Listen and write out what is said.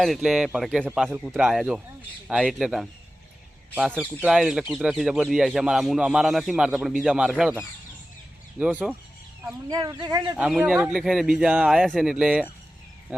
એટલે ભડકે છે. પાછળ કૂતરા આયા જો. હા, એટલે તાન પાછળ કૂતરા આયા ને એટલે કૂતરાથી જબર બી છે. અમારા મુનો અમારા નથી મારતા, પણ બીજા મારે છે. તાન જોશો. આ મુનિયા રોટલી ખાઈ લે. આ મુનિયા રોટલી ખાઈને બીજા આયા છે ને એટલે.